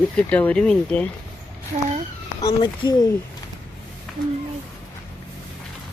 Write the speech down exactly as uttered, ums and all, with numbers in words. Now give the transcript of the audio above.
നിൽക്കട്ടോ ഒരു മിനിറ്റ്. അമ്മച്ചി.